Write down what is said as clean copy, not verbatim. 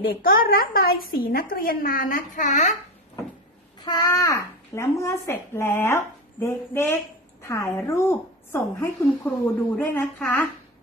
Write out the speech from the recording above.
ด็กๆก็ระบายสีนักเรียนมานะคะ ค่ะ และเมื่อเสร็จแล้ว เด็กๆถ่ายรูปส่งให้คุณครูดูด้วยนะคะ